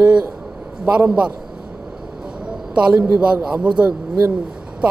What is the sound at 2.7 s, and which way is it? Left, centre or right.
A man's voice, centre.